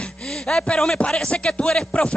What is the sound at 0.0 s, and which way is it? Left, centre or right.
A man's voice, centre.